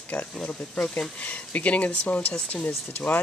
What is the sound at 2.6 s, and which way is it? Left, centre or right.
Speech, left.